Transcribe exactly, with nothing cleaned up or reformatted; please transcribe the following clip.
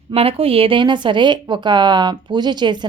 మనకు ఏదైనా సరే ఒక పూజ చేసిన.